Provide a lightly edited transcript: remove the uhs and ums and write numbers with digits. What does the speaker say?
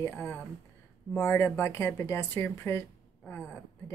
MARTA Buckhead pedestrian